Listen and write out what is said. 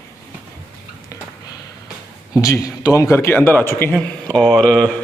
जी तो हम घर के अंदर आ चुके हैं और।